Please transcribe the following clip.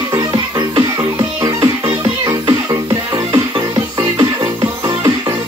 (no speech)